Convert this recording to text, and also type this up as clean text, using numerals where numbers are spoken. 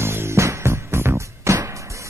(no speech)